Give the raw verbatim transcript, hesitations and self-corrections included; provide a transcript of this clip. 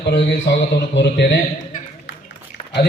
ಪರವಾಗಿ ಸ್ವಾಗತವನ್ನು ಕೋರುತ್ತೇನೆ. ಅದೇ.